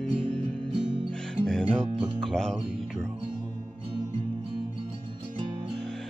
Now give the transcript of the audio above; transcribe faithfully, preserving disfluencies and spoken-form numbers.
And up a cloudy draw.